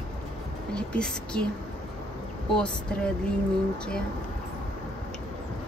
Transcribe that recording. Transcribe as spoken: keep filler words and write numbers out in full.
Лепестки острые, длинненькие.